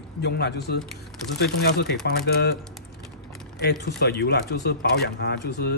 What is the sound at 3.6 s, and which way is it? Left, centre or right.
Speech, left.